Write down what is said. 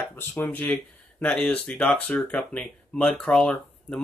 Of a swim jig, and that is the Doc's Lure Company Mudcrawler. The